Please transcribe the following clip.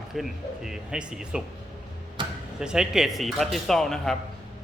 ขึ้นคือให้สีสุก จะใช้เกรดสีพลาสติซอลนะครับ